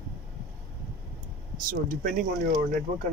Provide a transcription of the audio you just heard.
So depending on your network